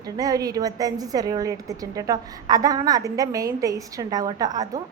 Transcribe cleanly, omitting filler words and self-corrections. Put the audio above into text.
ഒരു 25 ചെറിയുള്ളി എടുത്തിട്ടുണ്ട് കേട്ടോ. അതാണ് അതിന്റെ മെയിൻ ടേസ്റ്റ് ഉണ്ടാവുക കേട്ടോ. അതും.